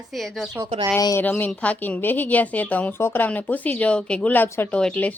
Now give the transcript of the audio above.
છે જો છોકરા અહીં રમીને થાકીને બેસી ગયા છે, તો હું છોકરાઓને પૂછી જાઉં કે ગુલાબ છટો એટલે.